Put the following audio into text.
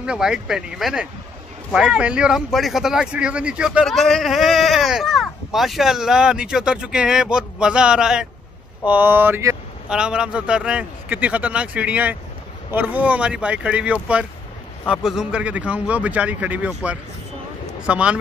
हमने वाइट पहनी है, मैंने वाइट पहन ली और हम बड़ी खतरनाक सीढ़ियों से नीचे उतर गए हैं। माशाअल्लाह नीचे उतर चुके हैं, बहुत मज़ा आ रहा है। और ये आराम आराम से उतर रहे हैं, कितनी ख़तरनाक सीढ़ियाँ हैं। और वो हमारी बाइक खड़ी हुई है ऊपर, आपको जूम करके दिखाऊँ, वो बेचारी खड़ी हुई है ऊपर, सामान।